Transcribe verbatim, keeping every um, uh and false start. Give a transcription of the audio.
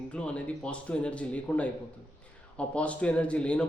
ఇంట్లో అనేది positive energy లేకుండా అయిపోతుంది. ఆ పాజిటివ్ ఎనర్జీ లేనప్పుడు.